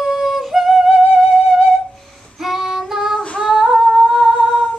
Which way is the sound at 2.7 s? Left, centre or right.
Centre.